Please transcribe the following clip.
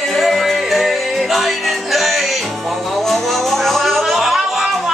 Every day, night and day.